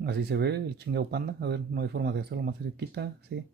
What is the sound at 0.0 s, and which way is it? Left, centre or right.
Speech, right.